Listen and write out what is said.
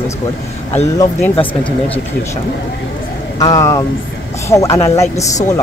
Is good. I love the investment in education. And I like the solar.